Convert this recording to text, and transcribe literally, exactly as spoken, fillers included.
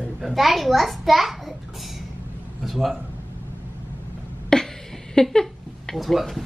Daddy, what's that? That's what? What's what?